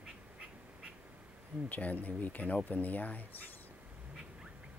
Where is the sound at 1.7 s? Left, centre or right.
Left.